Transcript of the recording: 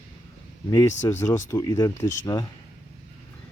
Miejsce wzrostu identyczne.